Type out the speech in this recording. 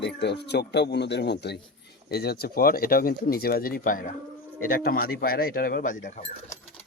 দেখতে, চোখটাও বুনোদের মতোই। এই যে হচ্ছে পর, এটাও কিন্তু নিচে বাজেরই পায়রা। এটা একটা মাদি পায়রা, এটার এবার বাজি দেখাবো।